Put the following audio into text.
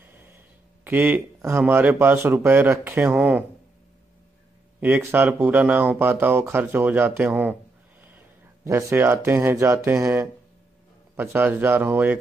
कि हमारे पास रुपए रखे हों, एक साल पूरा ना हो पाता हो, खर्च हो जाते हों, जैसे आते हैं जाते हैं, 50,000 हो, 1